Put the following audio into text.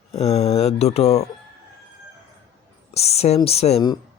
দুটো same same.